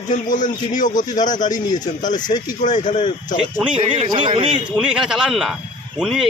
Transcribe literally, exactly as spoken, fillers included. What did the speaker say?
একজন বললেন তিনিও গতিধারা গাড়ি নিয়েছেন, তাহলে সে কি করে এখানে চালাচ্ছে? উনি উনি উনি উনি উনি এখানে চালান না, উনি।